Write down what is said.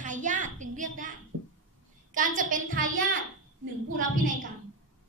ทายาทจึงเรียกได้ การจะเป็นทายาทหนึ่งผู้รับพินัยกรรม